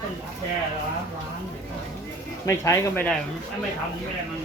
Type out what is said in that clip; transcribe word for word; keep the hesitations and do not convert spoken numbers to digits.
แช่ล้างล้าง ไม่ใช้ก็ไม่ได้ไม่ทำไม่ได้มัน